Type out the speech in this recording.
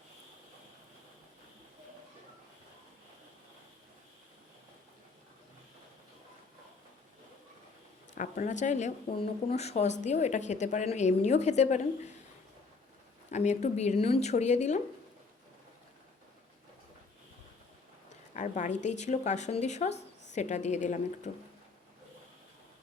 আপনারা চাইলে অন্য কোনো সস দিয়েও এটা খেতে পারেন, এমনিও খেতে পারেন। আমি একটু বিট নুন ছড়িয়ে দিলাম, আর বাড়িতেই ছিল কাসন্দি সস, সেটা দিয়ে দিলাম একটু।